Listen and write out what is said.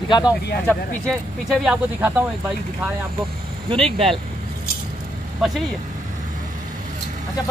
दिखाता हूँ। अच्छा पीछे पीछे भी आपको दिखाता हूँ, एक भाई दिखा रहे हैं आपको यूनिक बैल बछड़ी है। अच्छा।